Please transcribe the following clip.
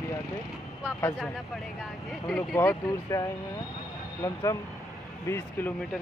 आके वापस जाना पड़ेगा आगे। हम लोग बहुत दूर से आए हुए हैं, लमसम 20 किलोमीटर।